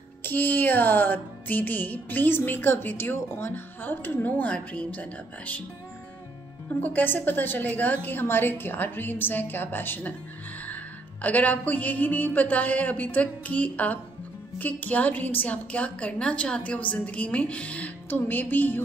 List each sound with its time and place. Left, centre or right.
0.2 s music: left
6.8 s music: left
11.2 s music: left